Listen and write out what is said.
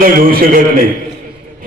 घेऊ शकत नाही.